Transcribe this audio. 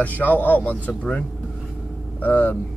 Shout out, man, to Bryn.